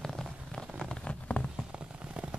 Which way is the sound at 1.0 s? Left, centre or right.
Left.